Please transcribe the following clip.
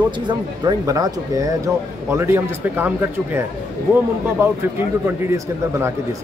जो चीज़ हम ड्राइंग बना चुके हैं, जो ऑलरेडी हम जिस पे काम कर चुके हैं, वो हम उनको about 15 to 20 days के अंदर बना के दे सकते हैं।